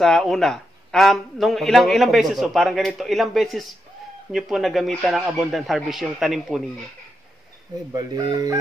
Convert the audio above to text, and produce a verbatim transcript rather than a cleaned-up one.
Sa una. Um, nung ilang ilang beses, so parang ganito, ilang beses niyo po nagamitan ng Abundant Harvest yung tanim po ninyo? Eh, bali.